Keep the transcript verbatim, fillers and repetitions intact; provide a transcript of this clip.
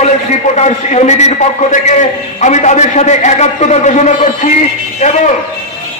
College reporters ইউনিটির পক্ষ থেকে আমি তাদের সাথে একাত্মতা ঘোষণা করছি এবং।